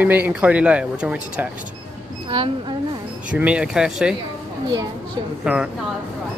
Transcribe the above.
We meeting Cody later? What do you want me to text? I don't know. Should we meet at KFC? Yeah, sure. Alright.